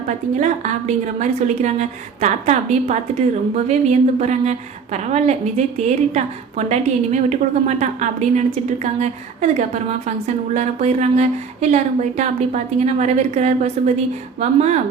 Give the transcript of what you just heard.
பார்த்தீங்களா அப்படிங்கிற மாதிரி சொல்லிக்கிறாங்க. தாத்தா அப்படியே பார்த்துட்டு ரொம்பவே வியந்து போகிறாங்க. பரவாயில்ல, விஜய் தேறிட்டான், பொண்டாட்டி இனிமேல் விட்டு கொடுக்க மாட்டான் அப்படின்னு நினச்சிட்டு இருக்காங்க. அதுக்கப்புறமா ஃபங்க்ஷன் உள்ளார போயிடுறாங்க. எல்லாரும் போயிட்டா அப்படி பார்த்தீங்கன்னா வரவேற்கிறார் பசுபதி. வாம்மா.